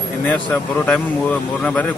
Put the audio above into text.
Next ಬರೋ time ಮೂರನೇ ಬಾರಿ.